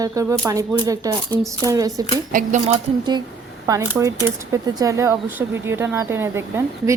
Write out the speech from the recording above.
করবো পানিপুরির একটা instant recipe. একদম অথেন্টিক পানিপুরির টেস্ট পেতে চাইলে অবশ্যই ভিডিওটা না টেনে দেখবেন।